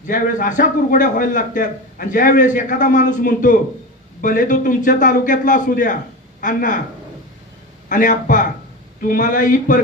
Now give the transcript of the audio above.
ज्यावेळेस अशा कुरघोड्या व्हायला लागतात आणि ज्यावेळेस एखादा माणूस म्हणतो, भले तो तुमच्या तालुक्यातला असू द्या अण्णा आणि आप्पा, तुम्हालाही.